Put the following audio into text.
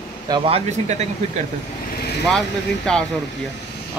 तो wash basin कतेक में फिट करते हो? वॉश बेसिन 400 रुपया।